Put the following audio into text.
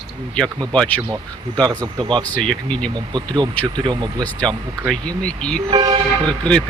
Як ми бачимо, удар завдавався як мінімум по трьом-чотирьом областям України і прикрити.